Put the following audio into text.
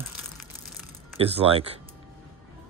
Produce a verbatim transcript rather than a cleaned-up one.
Is like